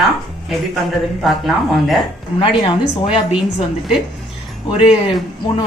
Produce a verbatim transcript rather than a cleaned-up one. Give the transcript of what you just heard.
எப்படி பண்ணுறதுன்னு பார்க்கலாம் வாங்க. முன்னாடி நான் வந்து சோயா பீன்ஸ் வந்துட்டு ஒரு முந்நூறு.